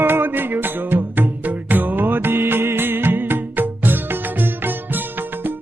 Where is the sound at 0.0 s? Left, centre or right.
Right.